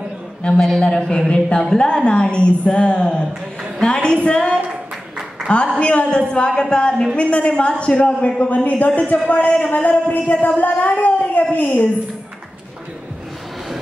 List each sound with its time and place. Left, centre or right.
0.4 s a woman's voice: centre
5.8 s a woman's voice: left